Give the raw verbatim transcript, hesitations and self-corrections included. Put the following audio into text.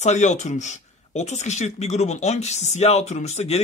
Sarıya oturmuş. otuz kişilik bir grubun on kişisi siyah oturmuşsa geri